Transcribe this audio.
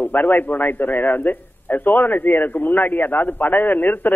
வருவாய் புலனாய்வுத்துறையினர் வந்து சோதனை செய்யறதுக்கு முன்னாடி, அதாவது படகை நிறுத்துற.